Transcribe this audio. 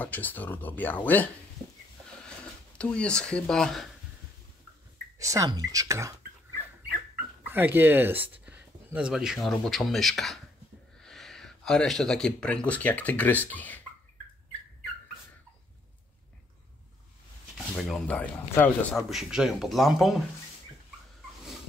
Czysto rudo-biały. Tu jest chyba samiczka. Tak jest. Nazwaliśmy ją roboczo myszka. A resztę takie pręguski jak tygryski wyglądają. Cały czas albo się grzeją pod lampą,